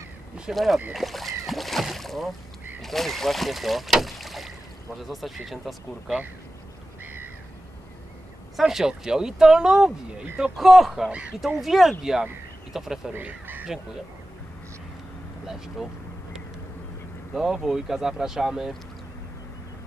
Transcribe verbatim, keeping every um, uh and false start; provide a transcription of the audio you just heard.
Już się najadłem. O, i to jest właśnie to. Może zostać przecięta skórka. Sam się odpiął i to lubię, i to kocham, i to uwielbiam, i to preferuję. Dziękuję. Leszczu. Do wujka zapraszamy.